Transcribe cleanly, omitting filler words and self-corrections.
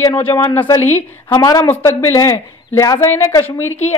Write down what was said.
ये नौजवान नस्ल ही हमारा मुस्तकबिल है, लिहाजा इन्हें कश्मीर की।